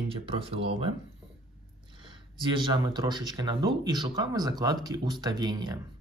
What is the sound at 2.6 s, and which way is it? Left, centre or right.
Speech, centre.